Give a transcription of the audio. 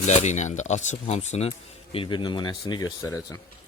Iləndir. Açıb hamısını bir-bir nümunəsini göstərəcəm.